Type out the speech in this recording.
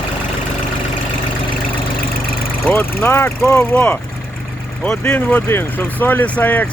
Однаково. Один в один, що в Соліса.